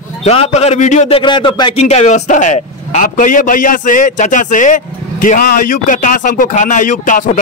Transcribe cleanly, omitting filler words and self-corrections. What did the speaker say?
तो आप अगर वीडियो देख रहे हैं तो पैकिंग का व्यवस्था है। आप कहिए भैया से, चाचा से कि हाँ अयूब का ताश हमको खाना, अयूब ताश होटल।